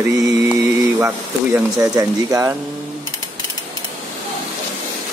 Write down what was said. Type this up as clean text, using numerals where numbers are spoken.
Dari waktu yang saya janjikan.